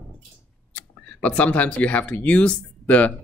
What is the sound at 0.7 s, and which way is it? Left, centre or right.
Speech, left.